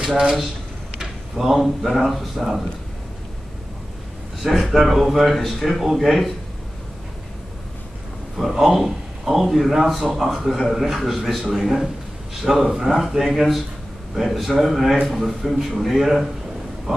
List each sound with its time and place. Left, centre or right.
1.3 s a man's voice: centre
4.4 s a man's voice: centre
8.4 s a man's voice: centre